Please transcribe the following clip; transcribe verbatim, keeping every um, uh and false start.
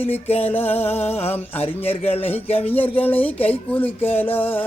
இழுக்கலாம், அறிஞர்களை கவிஞர்களை கை குலுக்கலாம்.